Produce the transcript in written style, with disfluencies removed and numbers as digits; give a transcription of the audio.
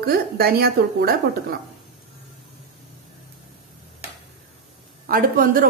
தனியாத்தூள் கூட போட்டுக்கலாம். அடுப்பு வந்து